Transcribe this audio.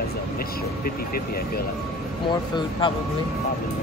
It's a mixture, 50-50, I feel like. More food, probably. Probably.